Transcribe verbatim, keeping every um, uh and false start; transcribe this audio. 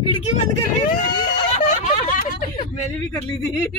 खिड़की बंद कर ली, मैंने भी कर ली थी।